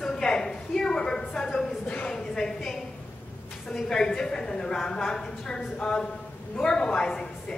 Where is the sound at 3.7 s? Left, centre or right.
Centre.